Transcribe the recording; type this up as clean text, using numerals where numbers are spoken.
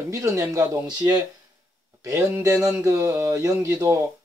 밀어냄과 동시에 배연되는 그 연기도.